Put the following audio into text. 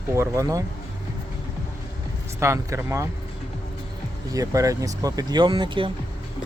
Порвано. Стан керма. Є передні склопідйомники.